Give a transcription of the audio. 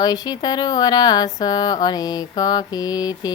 ऐशी तरुवरास अनेक किती.